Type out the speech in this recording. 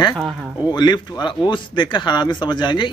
हाँ। वो लिफ्ट वाला, वो देखकर हर आदमी समझ जाएंगे।